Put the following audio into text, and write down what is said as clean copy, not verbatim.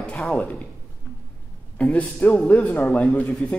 Vitality. And this still lives in our language. If you think